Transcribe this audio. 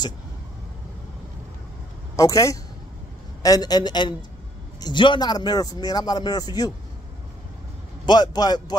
Okay? And you're not a mirror for me, and I'm not a mirror for you. But.